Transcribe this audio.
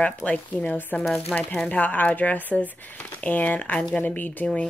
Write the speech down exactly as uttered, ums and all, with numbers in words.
Up like, you know, some of my pen pal addresses, and I'm gonna be doing